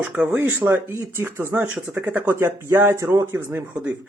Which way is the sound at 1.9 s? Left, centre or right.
Right.